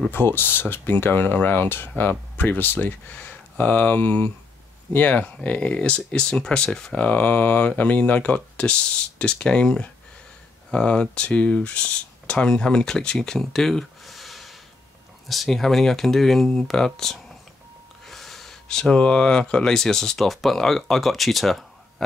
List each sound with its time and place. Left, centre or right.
0.1 s speech: left; by 22.0 s centre